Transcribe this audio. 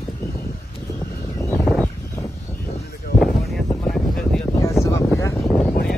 बढ़िया से बना के भेज दिया। क्या शुभम भैया? बढ़िया।